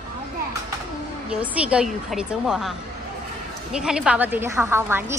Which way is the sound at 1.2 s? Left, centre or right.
Centre.